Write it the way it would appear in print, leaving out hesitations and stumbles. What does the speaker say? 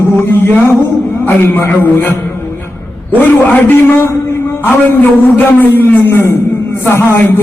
ഇയ്യാഹു അൽ മഊന. ഒരു അടിമ അവന്റെ ഉടമയിൽ നിന്ന് സഹായം.